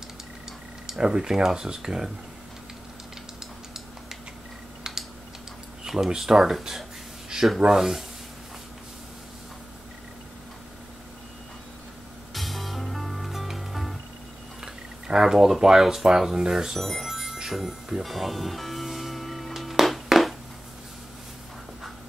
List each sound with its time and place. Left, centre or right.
0.8 s speech: centre
5.9 s speech: centre
6.5 s a sound: centre
7.7 s speech: centre
12.4 s music: centre
14.6 s a sound: centre
15.3 s speech: centre
16.7 s speech: centre
17.1 s music: centre
17.5 s speech: centre
18.0 s music: centre